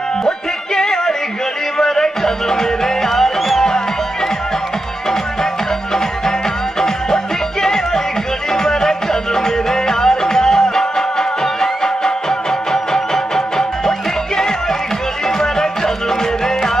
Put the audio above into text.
ओ ठेके आली गली में रे घर मेरे यार का। ओ ठेके आली गली में रे घर मेरे यार का। ओ ठेके आली गली में रे घर मेरे यार।